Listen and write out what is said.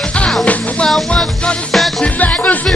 Well, what's gonna set you back?